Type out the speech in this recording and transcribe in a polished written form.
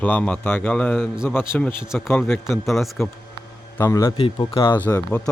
Plama, tak, ale zobaczymy, czy cokolwiek ten teleskop tam lepiej pokaże, bo to.